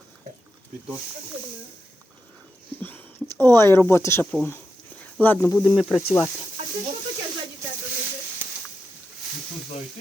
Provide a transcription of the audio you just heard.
Під дощ. Ой, роботи ще повно. Ладно, будемо ми працювати. А це що таке ззаді тебе лежить? Ну, що знаю, ти.